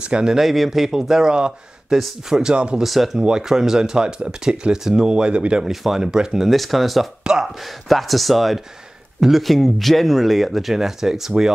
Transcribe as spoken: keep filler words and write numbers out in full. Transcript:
Scandinavian people. There are, there's, for example, the certain Y chromosome types that are particular to Norway that we don't really find in Britain and this kind of stuff. But that aside, looking generally at the genetics, we are.